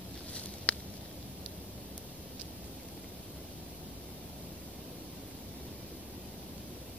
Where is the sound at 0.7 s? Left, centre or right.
Left.